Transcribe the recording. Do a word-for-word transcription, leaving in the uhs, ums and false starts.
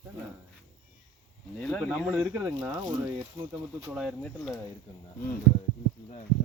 இப்போ நம்மளது இருக்கிறதுங்கண்ணா ஒரு எட்நூற்றம்பது தொள்ளாயிரம் மீட்டரில் இருக்குங்கண்ணா. ம். சின்ன சின்னதாக.